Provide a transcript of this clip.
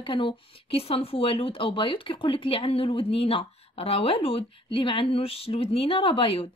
كانوا كيصنفوا ولود أو بيوض، كيقول لك اللي عنده الودنينه راه ولود، اللي ما عندوش الودنينه راه بيوض.